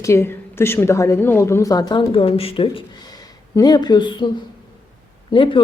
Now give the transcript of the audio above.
Dış müdahalenin olduğunu zaten görmüştük. Ne yapıyorsun? Ne yapıyor?